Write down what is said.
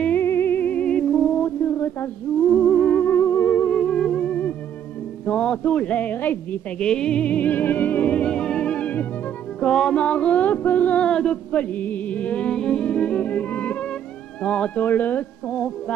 Contre ta joue, tantôt l'air est vif et gai, comme un refrain de folie, tantôt le son.